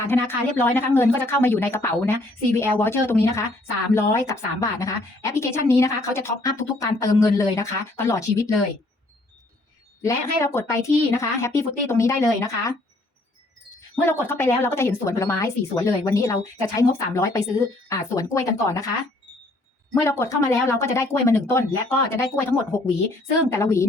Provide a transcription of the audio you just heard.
านธนาคารเรียบร้อยนะคะ เงินก็จะเข้ามาอยู่ในกระเป๋านะ CVL Voucher ตรงนี้นะคะ 300 กับ 3 บาทนะคะ แอปพลิเคชันนี้นะคะเขาจะ top up ทุกๆ การเติมเงินเลยนะคะ ตลอดชีวิตเลย และให้เรากดไปที่นะคะ Happy Fruity ตรงนี้ได้เลยนะคะ เมื่อเรากดเข้าไปแล้วเราก็จะเห็นสวนผลไม้สี่สวนเลย วันนี้เราจะใช้งบ 300 ไปซื้อสวนกล้วยกันก่อนนะคะ เมื่อเรากดเข้ามาแล้วเราก็จะได้กล้วยมาหนึ่งต้น และก็จะได้กล้วยทั้งหมด 6 หวี ซึ่งแต่ละหวี